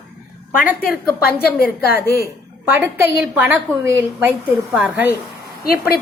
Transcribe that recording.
பணத்திற்கு பஞ்சம் இருக்காது. படுக்கையில் பணக்குவியல் வைத்திருப்பார்கள். இப்படி.